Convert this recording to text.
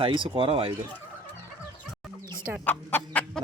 Size കുറവായത്. Start.